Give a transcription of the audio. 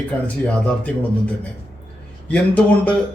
കാണിച്ച യാഥാർത്ഥ്യങ്ങളൊന്നും തന്നെ എന്തുകൊണ്ട്